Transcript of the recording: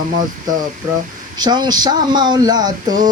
সমস্ত প্রশংসা মাওলা।